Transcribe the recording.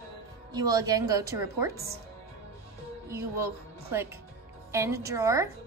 You will again go to Reports. You will click End Drawer.